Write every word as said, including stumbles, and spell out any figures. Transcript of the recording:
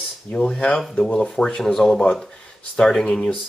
You'll have the Wheel of Fortune is all about starting a new